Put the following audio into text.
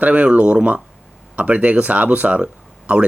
മാത്രമേ ഉള്ളൂ ഓർമ്മ. അപ്പോഴത്തേക്ക് സാബു സാറ് അവിടെ.